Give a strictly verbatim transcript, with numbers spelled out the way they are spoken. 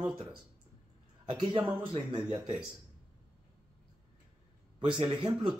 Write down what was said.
Otras. ¿A qué llamamos la inmediatez? Pues el ejemplo